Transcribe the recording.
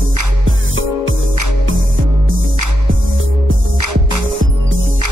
(no speech)